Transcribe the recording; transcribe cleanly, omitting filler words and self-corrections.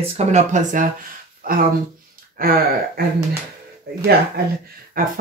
It's coming up as a